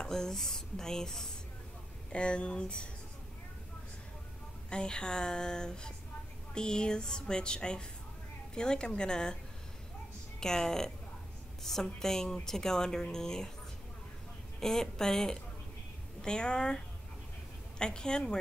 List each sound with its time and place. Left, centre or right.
0.0 s speech: centre
4.6 s speech: centre
10.4 s speech: centre
14.6 s speech: centre